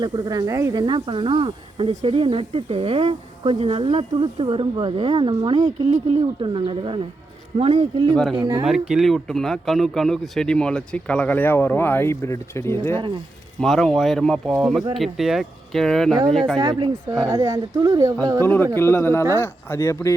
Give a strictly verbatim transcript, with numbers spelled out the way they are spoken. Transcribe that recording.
கொடுக்குறாங்க. இது என்ன பண்ணணும், அந்த செடியை நட்டுட்டு கொஞ்சம் நல்லா துளுத்து வரும்போது அந்த முனையை கிள்ளி கிள்ளி விட்டுணுங்க. அது பாருங்க, முனையை கிள்ளி பாருங்க, இந்த மாதிரி கிள்ளி விட்டோம்னா கணு கணுக்கு செடி முளைச்சி கலகலையாக வரும். ஹைபிரிட் செடி இது. பாருங்க, மரம் உயரமாக போகாமல் கிட்டையே கீழே நிறைய காய். சாப்ளிங்ஸ் அது அந்த துளுர் எவ்வளோ அந்த துளுர் கிள்ளினதுனால அது எப்படி.